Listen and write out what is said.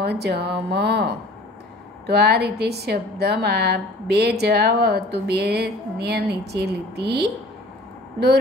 જ મ. તો આ રીતે શબ્દમાં બે જ આવે તો બે ને નીચે લીટી.